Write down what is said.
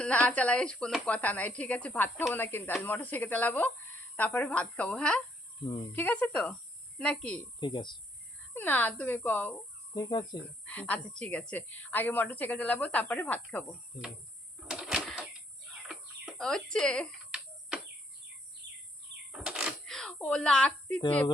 না চালাই কোনো কথা নাই, ঠিক আছে? ভাত খাবো না কিন্তু, আজ মোটর সাইকেল চালাবো, তারপরে ভাত খাবো। হ্যাঁ। ঠিক আছে তো নাকি? ঠিক আছে। না, তুমি কও। ঠিক আছে। আচ্ছা ঠিক আছে, আগে মোটর সাইকেল চালাবো, তারপরে ভাত খাবো। ঠিক আছে। হচ্ছে ও লাগতিছে।